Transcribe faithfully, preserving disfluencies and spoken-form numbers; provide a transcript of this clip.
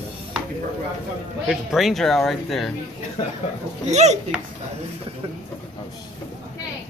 There's Branger out right there. Okay.